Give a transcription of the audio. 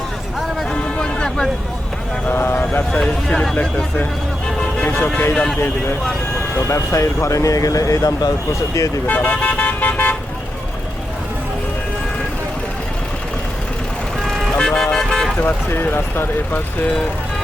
ব্যবসায়ী স্লিপ লিখতেছে, কৃষককে এই দাম দিয়ে দিবে। তো ব্যবসায়ীর ঘরে নিয়ে গেলে এই দামটা দিয়ে দিবে তারা। আমরা দেখতে পাচ্ছি রাস্তার এপাশে।